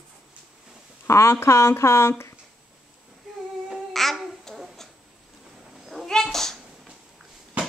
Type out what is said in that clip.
Honk, honk, honk.